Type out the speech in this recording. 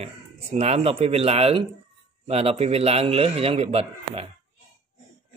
សំណើមដល់ពេលវាឡើង បាទ ដល់ពេលវាឡើងលើសអញ្ចឹងវាបិទបាទ។